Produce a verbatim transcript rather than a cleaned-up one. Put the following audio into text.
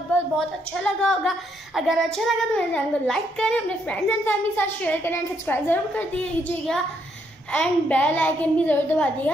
बहुत बहुत अच्छा लगा होगा। अगर अच्छा लगा तो मेरे चैनल को लाइक करें, अपने friends and family के साथ शेयर करें एंड सब्सक्राइब ज़रूर कर दीजिएगा and bell icon भी ज़रूर दबा दीजिएगा।